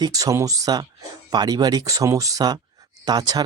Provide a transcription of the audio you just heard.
সমস্যা, পারিবারিক সমস্যা, তাছাড়া।